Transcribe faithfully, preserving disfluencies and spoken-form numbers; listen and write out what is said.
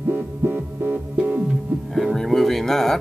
And removing that.